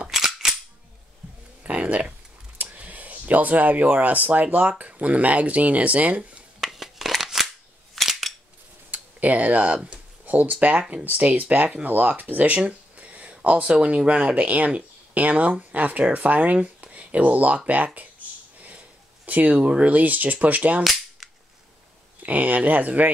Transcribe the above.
Kind of there. You also have your Slidelock when the magazine is in. It holds back and stays back in the locked position. Also, when you run out of ammo after firing, it will lock back. To release, just push down. And it has a very